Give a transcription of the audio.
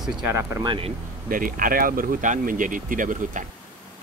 Secara permanen dari areal berhutan menjadi tidak berhutan.